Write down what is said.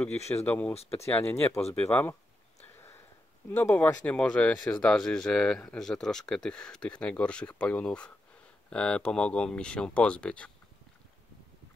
Drugich się z domu specjalnie nie pozbywam. No bo właśnie może się zdarzy, że troszkę tych najgorszych pajunów pomogą mi się pozbyć.